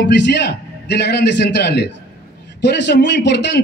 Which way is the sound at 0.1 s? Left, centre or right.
Left.